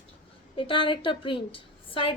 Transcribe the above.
এটা আরেকটা print, side.